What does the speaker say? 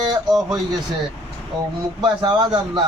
Of অই গেছে, ও মুখ বায় চাওয়া যার না।